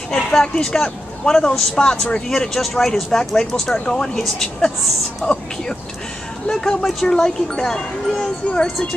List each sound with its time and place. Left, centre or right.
0.1 s speech: centre
5.2 s speech: centre